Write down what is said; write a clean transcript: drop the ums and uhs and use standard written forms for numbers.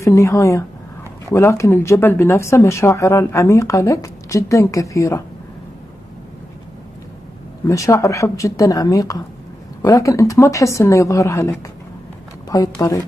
في النهاية، ولكن الجبل بنفسه مشاعره العميقة لك جدا كثيرة، مشاعر حب جدا عميقة، ولكن أنت ما تحس أنه يظهرها لك بهاي الطريقة.